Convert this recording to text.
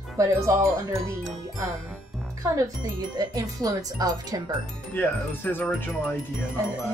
But it was all under the kind of the influence of Tim Burton. Yeah, it was his original idea and all that.